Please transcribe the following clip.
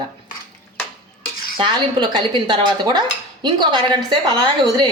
తాలింపులో కలిపిన తర్వాత కూడా ఇంకొక అరగంట సేపు అలాగే వదిలేయండి.